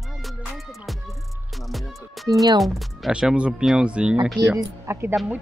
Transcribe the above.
Pinhão. Achamos um pinhãozinho aqui, ó. Aqui dá muito.